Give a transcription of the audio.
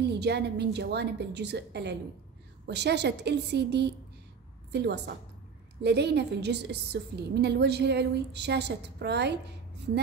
جانب من جوانب الجزء العلوي، وشاشة LCD في الوسط. لدينا في الجزء السفلي من الوجه العلوي شاشة برايل.